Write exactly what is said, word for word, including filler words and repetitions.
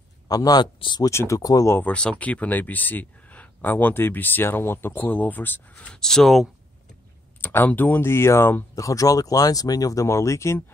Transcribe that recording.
I'm not switching to coilovers. I'm keeping A B C. I want A B C. I don't want no coilovers. So I'm doing the, um, the hydraulic lines. Many of them are leaking.